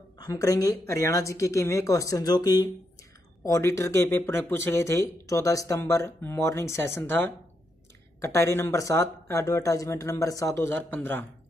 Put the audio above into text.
हम करेंगे हरियाणा जीके के में क्वेश्चन जो कि ऑडिटर के पेपर में पूछे गए थे। 14 सितंबर मॉर्निंग सेशन था, category number 7, advertisement number 7 2015।